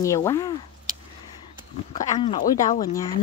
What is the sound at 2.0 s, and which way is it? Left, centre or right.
Speech, centre.